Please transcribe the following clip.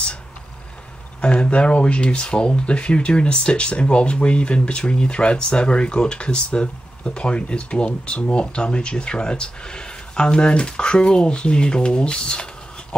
They're always useful. If you're doing a stitch that involves weaving between your threads, they're very good because the point is blunt and won't damage your thread. And then crewel needles.